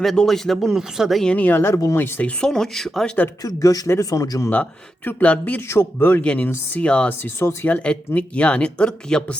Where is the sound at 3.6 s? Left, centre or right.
Left.